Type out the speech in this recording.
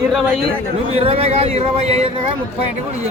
20. నువ్వు 20 కాదు, 25 కాదు, 30 అంటే కూడా.